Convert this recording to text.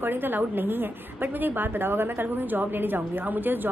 According तो allowed नहीं है। बट मुझे एक बात बताओ, अगर मैं कल को कहीं जॉब लेने जाऊँगी और मुझे उस जॉब